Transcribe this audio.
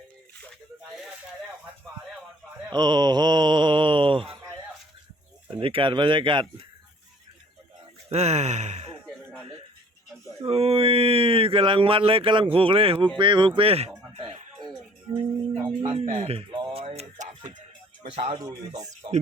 โอ้โห บรรยากาศ บรรยากาศ อุ้ย กำลังมัดเลย กำลังผูกเลย ผูกเป ผูกเป 2,800 2,830 เมื่อเช้าดูอยู่สอง